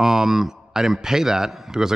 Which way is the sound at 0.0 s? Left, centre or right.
Centre.